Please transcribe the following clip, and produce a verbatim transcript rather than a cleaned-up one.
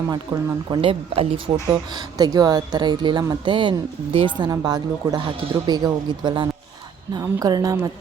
ಮಾಡ್ಕೊಳ್ಳೋಣ ಅಂದ್ಕೊಂಡೆ. ಅಲ್ಲಿ ಫೋಟೋ ತೆಗಿಯೋ ಆ ಥರ ಇರಲಿಲ್ಲ. ಮತ್ತು ದೇವಸ್ಥಾನ ಬಾಗಿಲು ಕೂಡ ಹಾಕಿದ್ರು. ಬೇಗ ಹೋಗಿದ್ವಲ್ಲ. ನಾಮಕರಣ ಮತ್ತು.